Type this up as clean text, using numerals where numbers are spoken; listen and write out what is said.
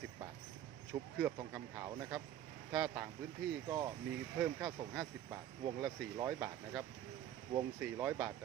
10 บาท ชุบเคลือบทองคำขาวนะครับ ถ้าต่างพื้นที่ก็มีเพิ่มค่าส่ง 50 บาท วงละ 400 บาทนะครับ วง 400 บาท